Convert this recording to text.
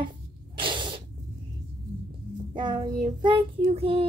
Now you think you can.